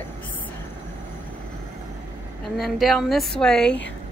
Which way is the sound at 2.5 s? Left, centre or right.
Centre.